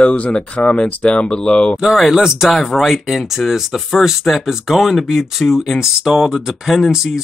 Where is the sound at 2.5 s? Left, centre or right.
Centre.